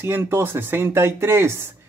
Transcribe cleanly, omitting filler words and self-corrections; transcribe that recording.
163.